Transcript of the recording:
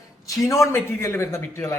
Chinon material വരുന്ന ബിറ്റുകളാണ്.